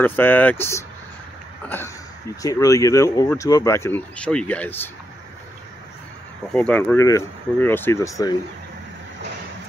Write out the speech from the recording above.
Artifacts. You can't really get over to it, but I can show you guys. But hold on, we're gonna go see this thing.